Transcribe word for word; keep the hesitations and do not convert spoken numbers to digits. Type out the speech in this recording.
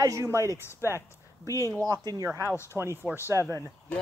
As you might expect, being locked in your house twenty-four seven.